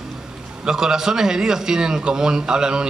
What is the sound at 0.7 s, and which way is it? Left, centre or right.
A man's voice, centre.